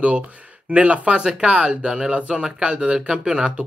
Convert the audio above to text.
Nella fase calda, nella zona calda del campionato.